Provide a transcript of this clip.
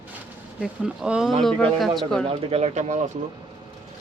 দেখুন, all over কাজ করা। মাল্টি কালার একটা মাল আসলো।